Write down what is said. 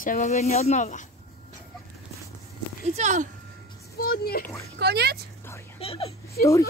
Trzeba będzie od nowa. I co? Spodnie. Koniec? Dorian.